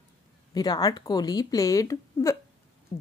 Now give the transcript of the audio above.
Virat Kohli played.